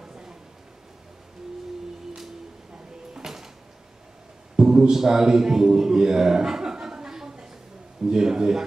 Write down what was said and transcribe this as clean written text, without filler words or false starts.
Sana di Balai. Dulu sekali, Bu, ya. Kita pernah kontak sebelumnya. Nggih.